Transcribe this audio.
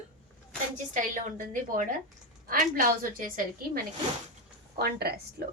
కంచి స్టైల్లో ఉంటుంది border. And blouse వచ్చేసరికి మనకి కాంట్రాస్ట్లో.